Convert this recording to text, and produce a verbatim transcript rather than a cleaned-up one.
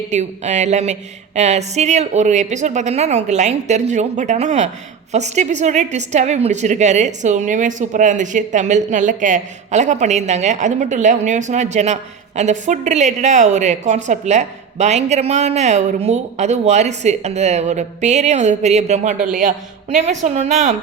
எல்லாமே சீரியல் ஒரு எபிசோட் பார்த்தோம்னா நமக்கு லைன் தெரிஞ்சிடும். பட் ஆனால் ஃபஸ்ட் எபிசோடே ட்விஸ்ட்டாகவே முடிச்சிருக்காரு. ஸோ உண்மையுமே சூப்பராக இருந்துச்சு. தமிழ் நல்ல கே அழகாக பண்ணியிருந்தாங்க. அது மட்டும் இல்லை, உண்மையுமே சொன்னால் ஜனா அந்த ஃபுட் ரிலேட்டடாக ஒரு கான்செப்டில் பயங்கரமான ஒரு மூவ். அதுவும் வாரிசு அந்த ஒரு பேரே வந்து பெரிய பிரம்மாண்டம் இல்லையா? உண்மையுமே சொல்லணுன்னா.